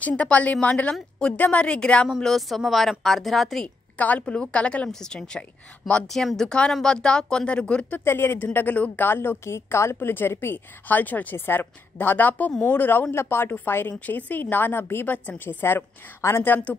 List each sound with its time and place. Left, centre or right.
0.0 s speech: centre
2.0 s a woman's voice: centre
3.6 s speech: centre
8.0 s a woman's voice: left